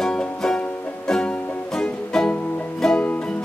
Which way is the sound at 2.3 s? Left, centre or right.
Left.